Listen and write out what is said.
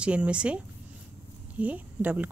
Chain में से ये डबल।